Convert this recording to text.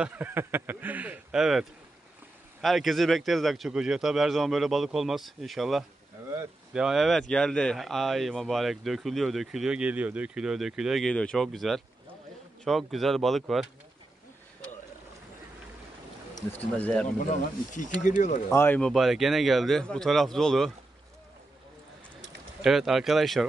Evet. Herkesi bekleriz Akçakoca'ya. Tabi her zaman böyle balık olmaz inşallah. Evet. Devam. Evet geldi. Ay mübarek dökülüyor, dökülüyor, geliyor. Dökülüyor, dökülüyor, geliyor. Çok güzel. Çok güzel balık var. Müftüme yardım edelim. 2-2 geliyorlar ya. Ay mübarek gene geldi. Bu taraf dolu. Evet arkadaşlar.